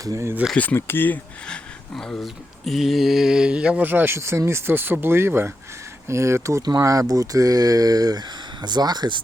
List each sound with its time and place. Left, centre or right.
0.0 s speech: right
0.5 s speech: left
1.5 s speech: centre
2.2 s speech: centre
3.8 s speech: right
6.6 s speech: right
8.6 s speech: right